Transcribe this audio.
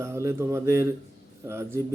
তাহলে তোমাদের জীব।